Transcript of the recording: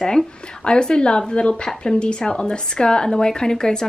I also love the little peplum detail on the skirt and the way it kind of goes down.